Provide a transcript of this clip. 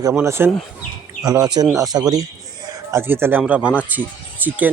কেমন আছেন? ভালো আছেন আশা করি। আজকে তাহলে আমরা বানাচ্ছি চিকেন।